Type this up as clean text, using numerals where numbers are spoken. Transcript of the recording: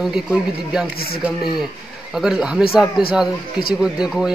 कि कोई भी दिव्यांग किसी से कम नहीं है। अगर हमेशा अपने साथ किसी को देखो।